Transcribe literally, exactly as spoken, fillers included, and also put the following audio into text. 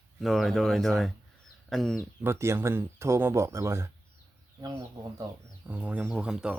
โดยโดยโดย อันบ่เตียงเพิ่นโทรมาบอกแล้วบ่ซะ ยังบ่รู้คำตอบเลย โอ้ยังบ่รู้คำตอบ.